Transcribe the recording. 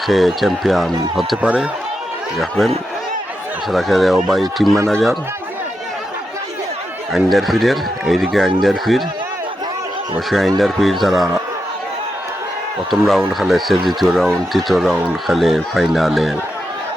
সে champion হতে পারে। দেখবেন, আশা রাখা যায় by team manager আইন্দার ফিরের। এইদিকে আইন্দার ফির, অবশ্যই আইন্দার ফির তারা প্রথম রাউন্ড খেলেছে, দ্বিতীয় রাউন্ড, তৃতীয় রাউন্ড খেলে ফাইনালে।